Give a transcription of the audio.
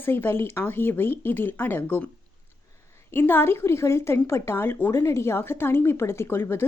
வலி ஆகியவை இதில் அடங்கும். இந்த அறிகுறிகள் தென்பட்டால் உடனடியாக தனிமைப்படுத்திக் கொள்வது.